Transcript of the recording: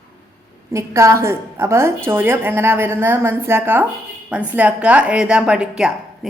നിക്കാഹ്. അപ്പോൾ ചോദ്യം എങ്ങനെയാണ് വരുന്നത് മനസ്സിലാക്കുക, എഴുതാൻ പഠിക്കുക.